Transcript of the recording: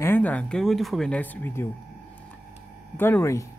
And get ready for the next video. Gallery.